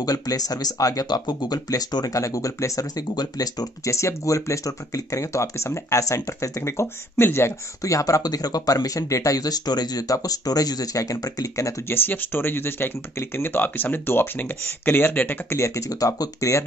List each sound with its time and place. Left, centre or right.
0.0 s speech: left
2.1 s speech: left
3.8 s speech: left
7.8 s speech: left
11.9 s speech: left
15.6 s speech: left